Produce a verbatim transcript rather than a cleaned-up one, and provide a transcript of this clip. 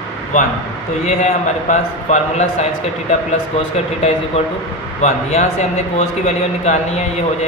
one. तो ये है हमारे पास formula sine square theta plus cos square theta is equal to one. यहाँ से हमने कोस की वैल्यू निकालनी है, ये हो जाएगा।